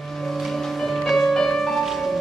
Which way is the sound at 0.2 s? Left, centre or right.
Centre.